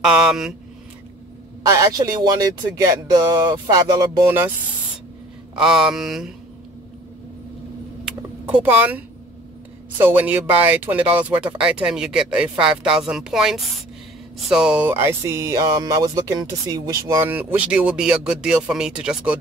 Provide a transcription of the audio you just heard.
I actually wanted to get the $5 bonus coupon. So when you buy $20 worth of item, you get a 5,000 points. So I see, I was looking to see which deal would be a good deal for me to just go.